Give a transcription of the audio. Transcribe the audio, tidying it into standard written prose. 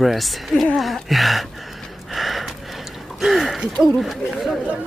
Rest. Yeah. Yeah.